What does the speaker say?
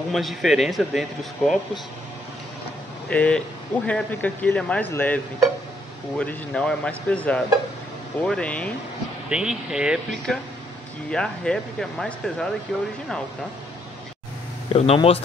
Algumas diferenças dentre os copos. O réplica aqui ele é mais leve, o original é mais pesado. Porém, tem réplica que a réplica é mais pesada que o original, tá? Eu não mostrei.